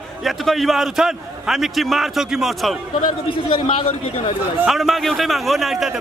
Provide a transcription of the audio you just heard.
यतिको युवाहरू छन्, हामी कि मार्छौँ कि मर्छौँ। तपाईँहरूको विशेष गरी मागहरू के के हुन् अहिलेको लागि? हाम्रो माग एउटै माग हो, नागरिकता।